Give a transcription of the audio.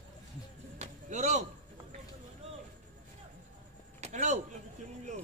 Loro. Telu.